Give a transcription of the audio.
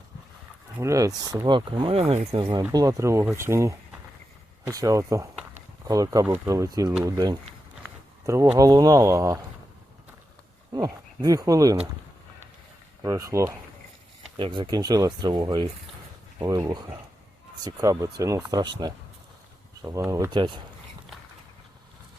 Гуляють з собаками, я навіть не знаю, була тривога чи ні. Хоча ото, коли каби прилетіли у день. Тривога лунала, а ну, 2 хвилини пройшло, як закінчилась тривога і вибухи. Ці каби, це ну страшне, що вони летять.